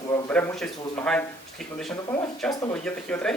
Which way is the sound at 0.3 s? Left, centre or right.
Centre.